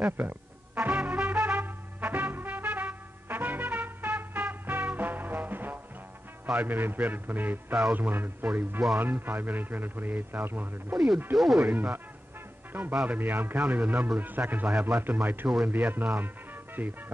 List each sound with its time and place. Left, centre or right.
0.2 s speech: centre
0.7 s music: centre
6.4 s a man's voice: centre
11.3 s speech: centre
11.6 s a man's voice: right
15.4 s speech: centre
15.7 s a man's voice: right